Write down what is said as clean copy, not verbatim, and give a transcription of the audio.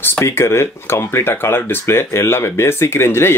Speaker கம்ப்ளீட்டாக colour display எல்லாமே பேசிக் ரேஞ்சில்.